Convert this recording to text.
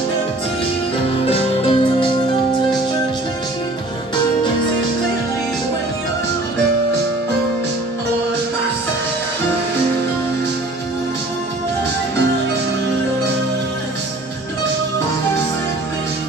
Empty. No, I don't want to judge me. I can see clearly when you're gone. I said, I blinded by the lights. No, I can't sleep.